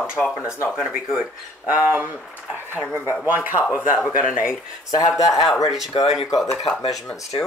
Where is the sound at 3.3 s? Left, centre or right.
Right.